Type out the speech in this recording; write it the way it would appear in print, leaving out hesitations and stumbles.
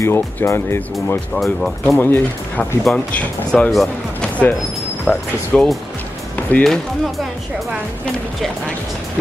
York journey is almost over. Come on, you happy bunch. It's over. That's it. Back to school for you. I'm not going straight away. I'm going to be jet lagged.